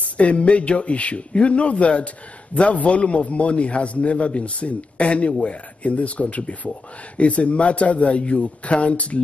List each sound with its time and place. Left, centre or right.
0.0 s a man's voice: left